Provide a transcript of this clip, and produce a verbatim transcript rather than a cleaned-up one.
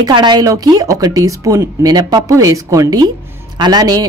కడాయిలోకి ఒక tea spoon మినప్పప్పు వేసుకోండి. అలానే.